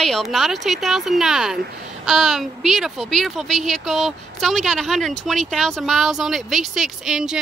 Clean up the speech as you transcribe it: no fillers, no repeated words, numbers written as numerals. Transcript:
Not a 2009. Beautiful, beautiful vehicle. It's only got 120,000 miles on it, V6 engine.